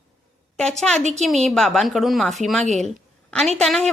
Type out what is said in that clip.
त्याच्या आधी की मी बाबांकडून माफी मागेल आणि त्यांना हे.